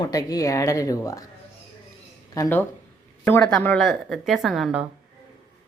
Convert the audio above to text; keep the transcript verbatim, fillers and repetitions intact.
മുട്ടയ്ക്ക് ഏഴര രൂപ. കണ്ടോ, രണ്ടും കൂടെ തമ്മിലുള്ള വ്യത്യാസം കണ്ടോ?